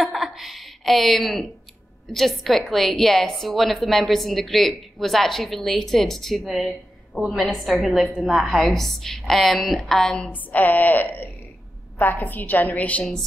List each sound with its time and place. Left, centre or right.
0.0 s a sound: centre
2.1 s a woman's voice: centre
10.3 s a woman's voice: left